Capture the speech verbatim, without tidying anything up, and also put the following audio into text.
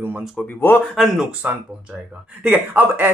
Humans को भी वो नुकसान पहुंचाएगा, ठीक है। अब।